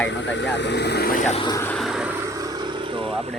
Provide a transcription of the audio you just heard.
નહોતા ગયા, તો હું તમને મજાક કરું. તો આપણે.